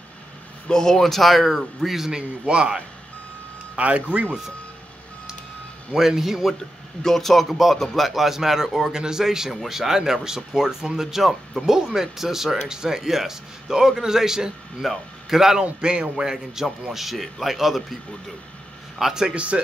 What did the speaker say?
The whole entire reasoning why. I agree with him. When he went to go talk about the Black Lives Matter organization, which I never supported from the jump. The movement to a certain extent, yes. The organization, no. Because I don't bandwagon jump on shit like other people do. I take a